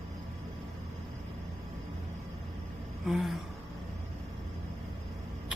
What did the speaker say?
아휴.